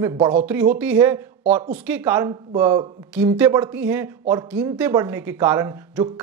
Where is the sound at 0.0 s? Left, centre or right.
Right.